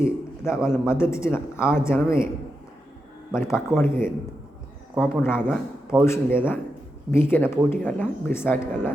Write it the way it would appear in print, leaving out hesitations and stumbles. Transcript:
వాళ్ళ మద్దతు ఇచ్చిన ఆ జనమే మరి పక్కవాడికి కోపం రాదా? పౌరుషం లేదా? మీకైనా పోటీ గల, మీరు సాటి గల?